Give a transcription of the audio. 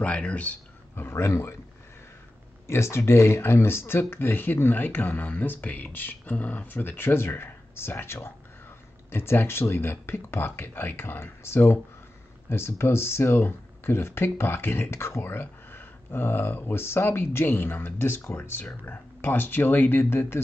Riders of Wrenwood. Yesterday, I mistook the hidden icon on this page for the treasure satchel. It's actually the pickpocket icon. So I suppose Syl could have pickpocketed Cora. Wasabi Jane on the Discord server postulated that the